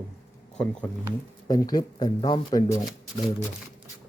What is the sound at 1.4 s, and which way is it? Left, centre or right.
Speech, centre.